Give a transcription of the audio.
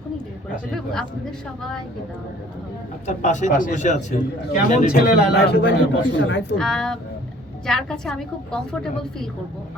এখনই বিয়ে করে ফেলবো এবং আপনাদের সবাইকে দাওয়াত দেওয়া হবে। আপনার পাশেই তো বসে আছে। কেমন ছেলে লায়লা পছন্দ? যার কাছে আমি খুব কমফোর্টেবল ফিল করব।